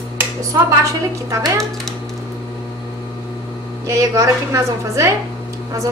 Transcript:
Eu só abaixo ele aqui, tá vendo? E aí agora o que que nós vamos fazer? Nós vamos